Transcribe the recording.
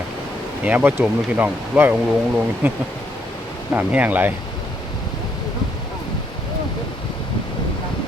แหบ่จมเลยพี่น้องลอยองลงลง น้ำแห้งไหลาย